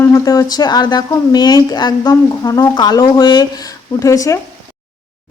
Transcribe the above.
হতে হচ্ছে। আর দেখো মেঘ একদম ঘন কালো হয়ে উঠেছে।